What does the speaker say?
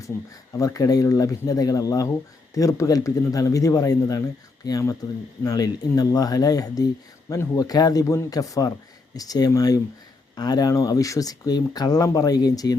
അവർക്കിടയിലുള്ള ഭിന്നതകൾ അള്ളാഹു തീർപ്പ് കൽപ്പിക്കുന്നതാണ്, വിധി പറയുന്നതാണ് ഖിയാമത്ത് നാളിൽ. ഇന്നല്ലാഹ ലാ യഹ്ദി മൻ ഹുവ കാദിബുൻ കഫാർ. നിശ്ചയമായും ആരാണോ അവിശ്വസിക്കുകയും കള്ളം പറയുകയും ചെയ്യുന്നത്.